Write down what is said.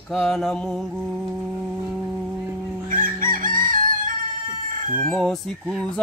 Kana Mungu. Tumo siku za.